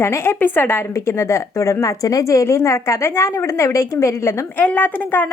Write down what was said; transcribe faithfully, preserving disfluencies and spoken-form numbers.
ആണ് എപ്പിസോഡ് ആരംഭിക്കുന്നത്. തുടർന്ന് അച്ഛനെ ജയിലിൽ നിന്ന് ഇറക്കാതെ ഞാൻ ഇവിടുന്ന് എവിടേക്കും വരില്ലെന്നും എല്ലാത്തിനും കാരണം